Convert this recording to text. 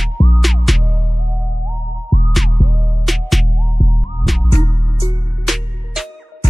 (no speech)